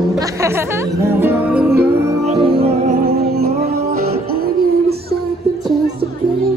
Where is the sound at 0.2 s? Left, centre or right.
Centre.